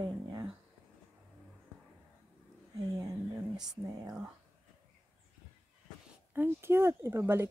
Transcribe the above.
Niya. Ayan, yung snail. Ang cute! Ibabalik.